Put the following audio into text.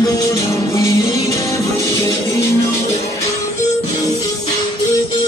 We ain't ever getting older.